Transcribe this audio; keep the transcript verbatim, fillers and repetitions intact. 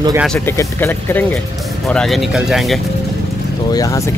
लोग यहाँ से टिकट कलेक्ट करेंगे और आगे निकल जाएंगे। तो यहाँ से।